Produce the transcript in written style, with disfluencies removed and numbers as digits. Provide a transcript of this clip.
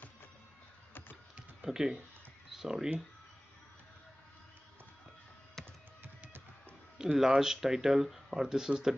Okay, sorry, large title, or this is the